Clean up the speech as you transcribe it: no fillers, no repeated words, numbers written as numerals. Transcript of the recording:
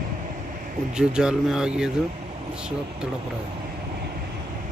और जो जाल में आ गया तो सब तड़प रहा है।